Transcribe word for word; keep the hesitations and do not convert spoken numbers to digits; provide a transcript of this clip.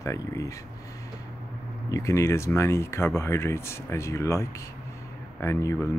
that you eat. You can eat as many carbohydrates as you like, and you will